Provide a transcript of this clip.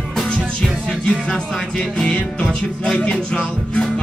Чечен сидит в засаде и точит свой кинжал.